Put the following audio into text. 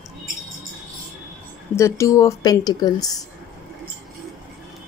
The Two of Pentacles.